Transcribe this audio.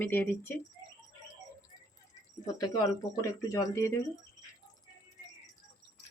দিয়ে দিচ্ছি। উপর থেকে অল্প করে একটু জল দিয়ে দেবো।